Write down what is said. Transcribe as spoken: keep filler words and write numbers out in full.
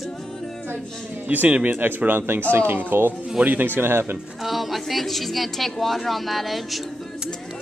You seem to be an expert on things sinking, Cole. What do you think's gonna happen? Um, I think she's gonna take water on that edge.